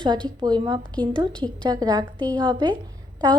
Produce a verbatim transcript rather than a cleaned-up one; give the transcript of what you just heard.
সঠিক পরিমাপ কিন্তু ঠিকঠাক রাখতেই হবে। তাহলে।